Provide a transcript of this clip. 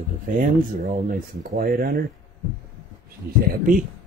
The fans are all nice and quiet on her. She's happy.